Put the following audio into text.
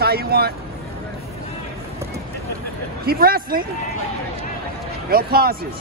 All you want. Keep wrestling. No pauses.